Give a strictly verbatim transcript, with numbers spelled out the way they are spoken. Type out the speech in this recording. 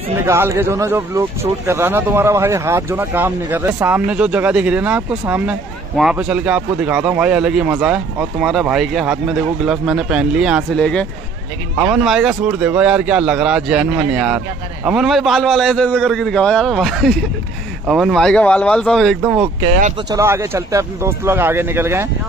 निकाल के जो ना जो लोग शूट कर रहा है ना तुम्हारा भाई, हाथ जो ना काम नहीं कर रहा है। सामने जो जगह दिख रही है ना आपको सामने, वहाँ पे चल के आपको दिखाता हूँ भाई, अलग ही मज़ा है। और तुम्हारे भाई के हाथ में देखो ग्लव्स मैंने पहन लिए यहाँ से लेके। अमन भाई का सूट देखो यार, क्या लग रहा है जेन्युइन यार। अमन भाई बाल वाल ऐसे ऐसे करके दिखाओ यार भाई। अमन भाई का बाल वाल सब एकदम ओके यार। तो चलो आगे चलते हैं, अपने दोस्त लोग आगे निकल गए।